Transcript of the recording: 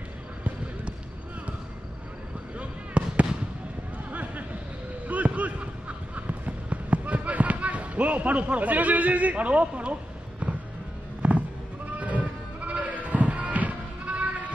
오, 바로, 바로, 바로. Vas-y, vas-y, vas-y. 바로, 바로.